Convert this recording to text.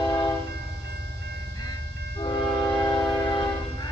(no speech)